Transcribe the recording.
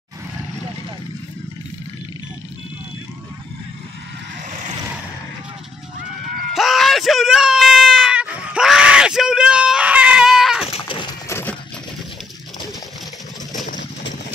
हाय शिवल्या! हाय शिवल्या!